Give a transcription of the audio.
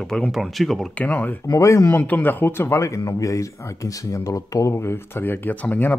Lo puede comprar un chico, ¿por qué no? Oye, como veis, un montón de ajustes, ¿vale? Que no voy a ir aquí enseñándolo todo porque estaría aquí hasta mañana.